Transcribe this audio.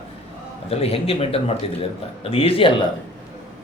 ಅದೆಲ್ಲ ಹೆಂಗೆ ಮೇಂಟೈನ್ ಮಾಡ್ತಿದ್ರಿ ಅಂತ. ಅದು ಈಸಿ ಅಲ್ಲ ಅದು.